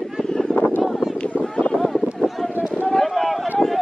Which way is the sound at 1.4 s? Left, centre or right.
Left.